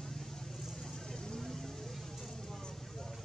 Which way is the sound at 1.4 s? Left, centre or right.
Centre.